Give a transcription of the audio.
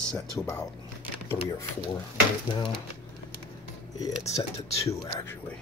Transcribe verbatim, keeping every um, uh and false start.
Set to about three or four right now. Yeah, it's set to two actually.